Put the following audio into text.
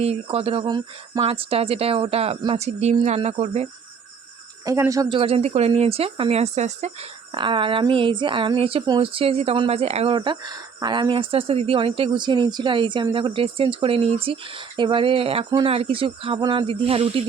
কত রকম মাছটা যেটা ওটা মাছের ডিম রান্না করবে। এখানে সব জোগাড়যন্ত্রী করে নিয়েছে। আমি আস্তে আস্তে, আর আমি এই যে, আর আমি এসে পৌঁছেছি তখন বাজে 11টা। আর আমি আস্তে আস্তে দিদি অনেকটাই গুছিয়ে নিয়েছিলো। আর এই যে আমি দেখো ড্রেস চেঞ্জ করে নিয়েছি। এবারে এখন আর কিছু খাবো না, দিদি আর রুটি।